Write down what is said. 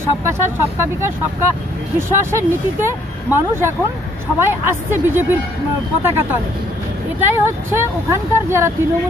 সবকা সাথ সবকা বিকাশ সবকা বিশ্বাসের নীতিতে মানুষ এখন সবাই আসছে বিজেপির পতাকা তলে। এটাই হচ্ছে ওখানকার যারা তৃণমূল।